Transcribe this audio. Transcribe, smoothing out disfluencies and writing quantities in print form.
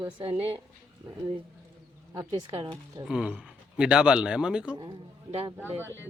వస్తానే ఆఫీస్ కాడ వస్తుంది. మీ డాబాలు ఉన్నాయమ్మా మీకు? డాబా లేదు.